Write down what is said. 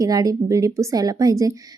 गाडी बिडी पुसायला पाहिजे.